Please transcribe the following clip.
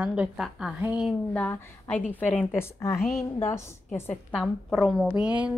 Esta agenda. Hay diferentes agendas que se están promoviendo.